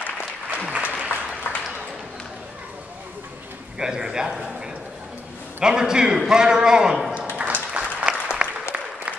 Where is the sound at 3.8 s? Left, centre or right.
Centre.